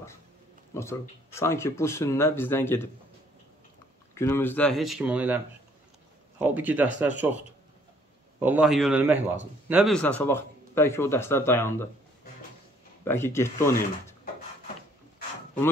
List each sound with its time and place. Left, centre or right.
0.7 s a man's voice: centre
4.1 s speech: centre
6.4 s speech: centre
8.4 s a man's voice: centre
13.0 s a man's voice: centre